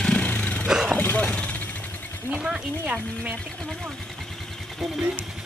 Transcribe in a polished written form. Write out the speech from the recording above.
Ini mah ini ya matic atau manual? Kopling.